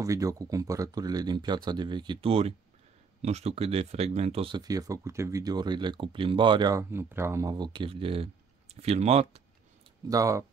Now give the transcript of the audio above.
Video cu cumpărăturile din piața de vechituri. Nu știu cât de frecvent o să fie făcute videourile cu plimbarea, nu prea am avut chef de filmat, dar.